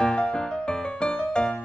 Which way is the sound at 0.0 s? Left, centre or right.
Left.